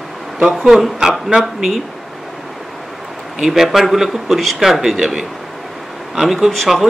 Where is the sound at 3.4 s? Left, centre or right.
Centre.